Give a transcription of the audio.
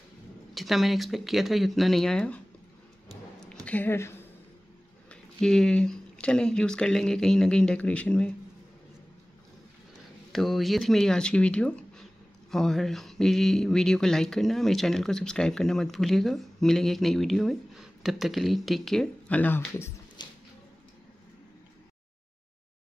जितना मैंने एक्सपेक्ट किया था उतना नहीं आया। खैर ये चलें यूज़ कर लेंगे कहीं ना कहीं डेकोरेशन में। तो ये थी मेरी आज की वीडियो, और मेरी वीडियो को लाइक करना, मेरे चैनल को सब्सक्राइब करना मत भूलिएगा। मिलेंगे एक नई वीडियो में, तब तक के लिए टेक केयर, अल्लाह हाफिज़।